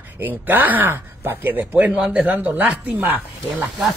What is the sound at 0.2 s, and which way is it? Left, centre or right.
Speech, right.